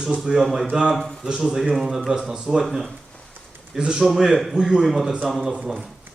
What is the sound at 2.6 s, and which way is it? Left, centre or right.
Speech, centre.